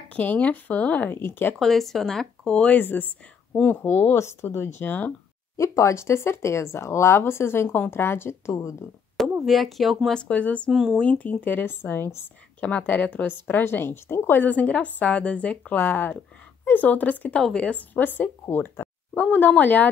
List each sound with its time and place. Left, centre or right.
0.1 s speech: left
1.1 s speech: left
1.6 s speech: centre
2.7 s speech: left
5.6 s speech: left
9.4 s speech: centre
10.1 s speech: left
10.7 s speech: centre
11.0 s speech: left
12.5 s speech: left
13.5 s speech: left
14.5 s speech: left
17.4 s speech: centre
17.6 s speech: left